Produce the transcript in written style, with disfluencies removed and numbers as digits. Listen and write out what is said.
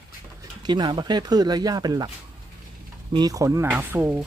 กินอาหารประเภทพืชและหญ้าเป็นหลัก มีขนหนาฟู